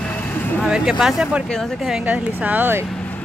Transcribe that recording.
A ver qué pasa porque no sé que se venga deslizado. Y...